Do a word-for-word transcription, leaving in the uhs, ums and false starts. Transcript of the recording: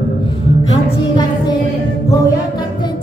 같이 가세 보약 같은.